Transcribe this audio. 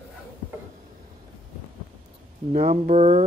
Number